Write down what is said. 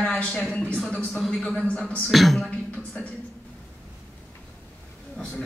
A ešte aj ten výsledok z toho ligového zápasu je rovnaký v podstate. Ja si